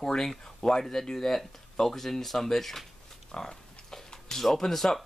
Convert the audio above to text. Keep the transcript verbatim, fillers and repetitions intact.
Recording. Why did that do that? Focus in, you son bitch. Alright. Let's just open this up.